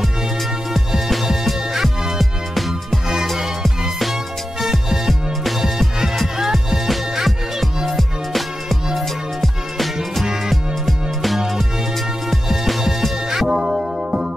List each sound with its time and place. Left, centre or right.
1.1 s music: centre
2.1 s music: centre
4.6 s music: centre
6.9 s music: centre
10.5 s music: centre
13.0 s music: centre
13.5 s music: centre